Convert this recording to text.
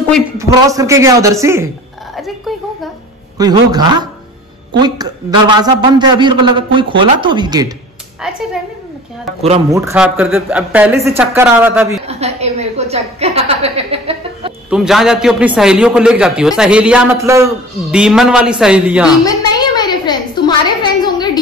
कोई क्रॉस करके गया उधर से? अरे कोई होगा। कोई होगा? कोई दरवाजा बंद है अभी, लगा कोई खोला तो अभी गेट। अच्छा रहने दो, क्या पूरा मूड खराब कर दे। अब पहले से चक्कर आ रहा था अभी। मेरे को चक्कर आ रहा है। तुम जहाँ जाती हो अपनी सहेलियों को लेके जाती हो। सहेलियां मतलब डीमन वाली सहेलियां। डीमन नहीं है मेरे फ्रेंड्स, तुम्हारे फ्रेंड्स होंगे।